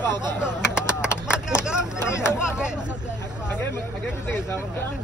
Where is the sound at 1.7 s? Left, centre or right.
Centre.